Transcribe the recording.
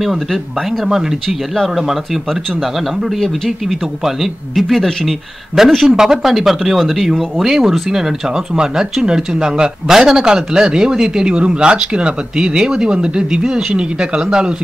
வந்துட்டு பயங்கரமா நடிச்சு எல்லாரோட மனசையும் பறிச்சிருந்தாங்க நம்மளுடைய விஜய் டிவி தொகுப்பாளினி திவ்யதர்ஷினி. தனுஷின் பவர் பாண்டி படத்துலயும் வந்துட்டு இவங்க ஒரே ஒரு சீனை நடிச்சாலும் சும்மா நச்சு நடிச்சிருந்தாங்க. வயதான காலத்துல ரேவதியை தேடி வரும் ராஜ்கிரணை பத்தி ரேவதி வந்துட்டு திவ்யதர்ஷினி கிட்ட கலந்தாலோசிக்கும்.